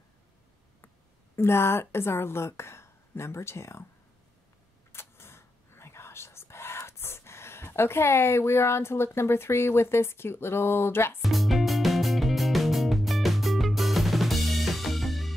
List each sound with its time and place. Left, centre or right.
1.3 s a woman's voice: left
4.9 s whispering: left
11.2 s music: centre